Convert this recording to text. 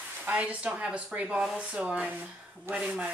I just don't have a spray bottle, so I'm wetting my